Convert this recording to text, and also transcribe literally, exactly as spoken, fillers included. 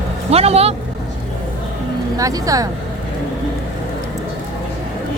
Ngon không bố? 음, 맛있어요.